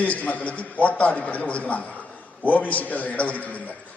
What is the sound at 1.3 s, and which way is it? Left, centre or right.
A man's voice, left.